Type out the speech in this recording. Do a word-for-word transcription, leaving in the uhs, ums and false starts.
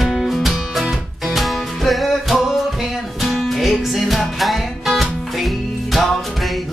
Cluck old hen, eggs in a pan, feed all the